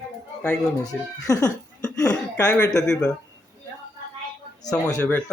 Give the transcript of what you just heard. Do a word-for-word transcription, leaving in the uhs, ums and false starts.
काय घेऊन येशील? काय भेटत तिथं? समोसे भेटतात.